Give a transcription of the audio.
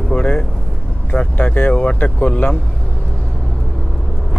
করে ট্রাকটাকে ওভারটেক করলাম।